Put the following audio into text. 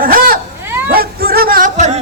వద్దుర మాపై.